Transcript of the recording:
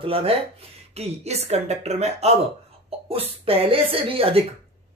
मतलब है कि इस कंडक्टर में अब उस पहले से भी अधिक।